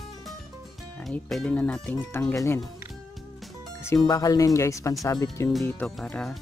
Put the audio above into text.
ay pwede na nating tanggalin. Kasi yung bakal na yun guys, pansabit yun dito para